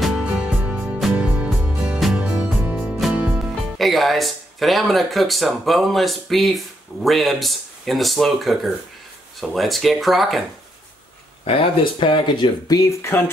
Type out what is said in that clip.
Hey guys, today I'm going to cook some boneless beef ribs in the slow cooker. So let's get crockin'. I have this package of beef country